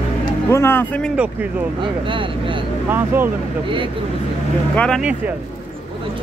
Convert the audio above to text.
Bunun hansı 1900 oldu? Bəli, bəli. Hansı oldu 1900? Qırmızı. Qara neçədir? O da.